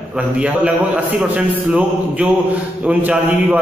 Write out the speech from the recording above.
रख दिया है। लगभग 80% लोग जो उन 4 GB